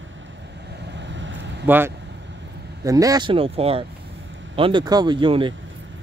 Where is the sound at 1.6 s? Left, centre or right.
Centre.